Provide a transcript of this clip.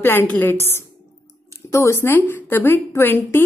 plantlets. तो उसने तभी 20